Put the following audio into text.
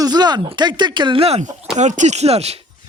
Lan tek tek gelin lan. Artistler.